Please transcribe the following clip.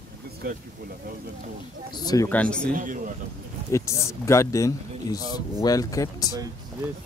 So you can see its garden is well kept.